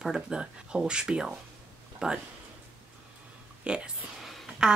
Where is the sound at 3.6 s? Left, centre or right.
Centre.